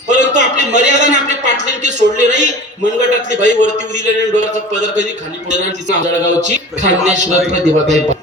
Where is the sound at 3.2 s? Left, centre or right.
Right.